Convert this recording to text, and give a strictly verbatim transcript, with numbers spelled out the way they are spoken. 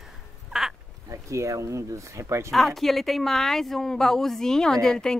Aqui é um dos repartimentos. Aqui ele tem mais um baúzinho onde é. ele tem.